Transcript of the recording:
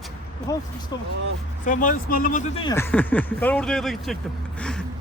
Tamam Mustafa. Sen bana ısmarlama dedin ya. Ben oraya da gidecektim.